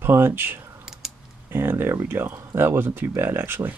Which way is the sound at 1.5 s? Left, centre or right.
Right.